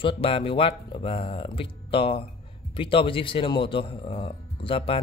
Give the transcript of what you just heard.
Suất 30W và Victor với CL1 rồi, Japan.